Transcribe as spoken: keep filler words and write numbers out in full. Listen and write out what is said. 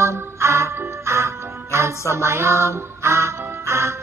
Ah, ah, ants on my arm, ah, ah.